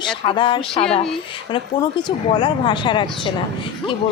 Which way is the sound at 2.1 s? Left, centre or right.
Centre.